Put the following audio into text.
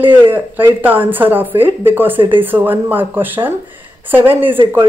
Write the answer of it because it is 1 mark question. 7 is equal